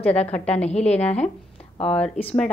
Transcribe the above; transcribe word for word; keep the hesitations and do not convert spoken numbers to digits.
ज़्यादा खट्टा नहीं लेना है। और इसमें।